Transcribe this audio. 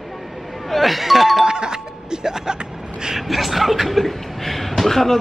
Ja, het is gewoon gelukt. We gaan naar